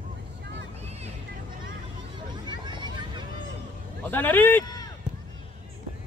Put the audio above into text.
Well done, Eric.